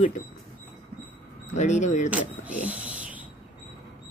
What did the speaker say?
കിട്ടും. വെളിയിൽ വീഴുന്നത്.